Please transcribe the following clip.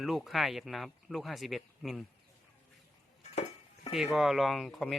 ลูก51นะครับ ลูก51มิล พี่ก็ลองคอมเมนต์